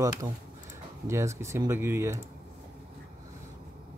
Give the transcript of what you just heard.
आता हूँ। जैज़ की सिम लगी हुई है।